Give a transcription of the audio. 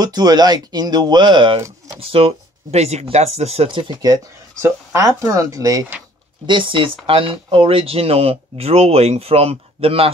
Two alike in the world. So basically that's the certificate. So apparently this is an original drawing from the